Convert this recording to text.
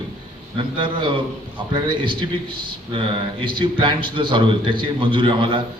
नंतर आपल्याकडे STP प्लांटसुद्धा चालू होईल, त्याची मंजुरी आम्हाला.